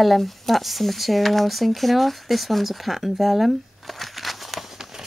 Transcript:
Vellum, that's the material I was thinking of. This one's a pattern vellum.